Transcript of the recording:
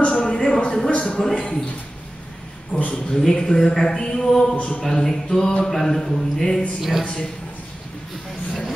Nos olvidemos de nuestro colegio, con su proyecto educativo, con su plan lector, plan de convivencia, etc.